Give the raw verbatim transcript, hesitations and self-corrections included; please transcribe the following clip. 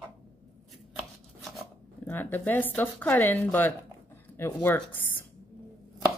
Not the best of cutting, but it works.